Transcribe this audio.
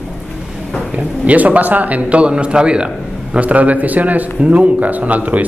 ¿Bien? Y eso pasa en todo en nuestra vida. Nuestras decisiones nunca son altruistas.